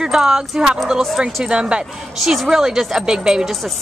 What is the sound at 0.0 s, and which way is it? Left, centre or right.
Speech, centre.